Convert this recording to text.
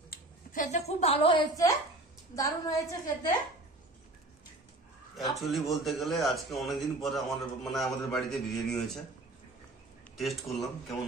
খেতে খুব ভালো হয়েছে, দারুণ হয়েছে খেতে। অ্যাকচুয়ালি বলতে গেলে আজকে অনেকদিন পরে আমাদের বাড়িতে বিরিয়ানি হয়েছে। টেস্ট করলাম কেমন।